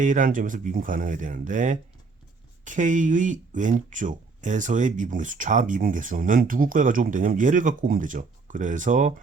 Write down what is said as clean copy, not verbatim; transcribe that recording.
K라는 점에서 미분 가능해야 되는데 K의 왼쪽에서의 미분계수, 좌미분계수는 누구 걸 가져오면 되냐면 얘를 갖고 오면 되죠. 그래서